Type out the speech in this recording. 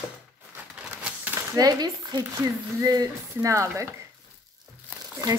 Ve biz 8'lisini aldık.